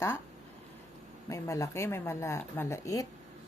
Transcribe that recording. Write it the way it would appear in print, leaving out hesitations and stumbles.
May malaki, may malait.